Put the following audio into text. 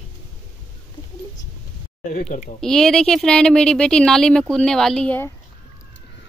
ये देखिए फ्रेंड, मेरी बेटी नाली में कूदने वाली है।